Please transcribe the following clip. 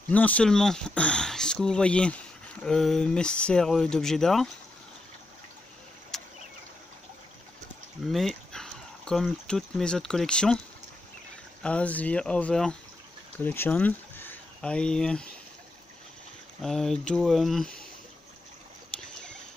Non seulement ce que vous voyez me sert d'objet d'art, mais comme toutes mes autres collections, as the other collection, I do.